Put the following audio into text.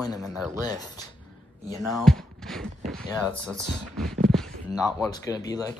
Them in their lift, you know? Yeah, that's not what it's gonna be like.